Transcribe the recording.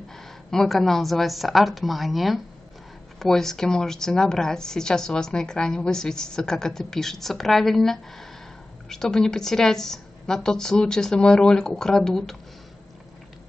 Мой канал называется Артмания. В поиске можете набрать. Сейчас у вас на экране высветится, как это пишется правильно, чтобы не потерять на тот случай, если мой ролик украдут.